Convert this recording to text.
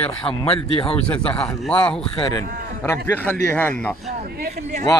يرحم والديها وجزاها الله خيرا، ربي يخليها لنا.